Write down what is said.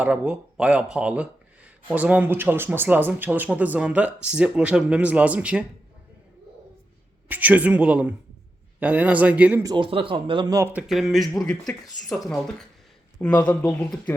Para bu. Bayağı pahalı. O zaman bu çalışması lazım. Çalışmadığı zaman da size ulaşabilmemiz lazım ki bir çözüm bulalım. Yani en azından gelin, biz ortada kalmayalım. Ne yaptık? Yine mecbur gittik. Su satın aldık. Bunlardan doldurduk yine.